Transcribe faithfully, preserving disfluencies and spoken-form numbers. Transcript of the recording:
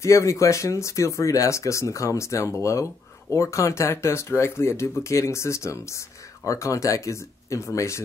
If you have any questions, feel free to ask us in the comments down below or contact us directly at Duplicating Systems. Our contact is information.